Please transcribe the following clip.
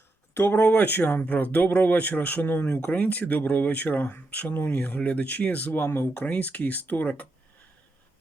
Доброго вечора, доброго вечора, шановні українці, доброго вечора, шановні глядачі. З вами український історик.